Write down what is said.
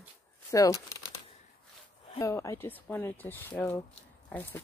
So I just wanted to show our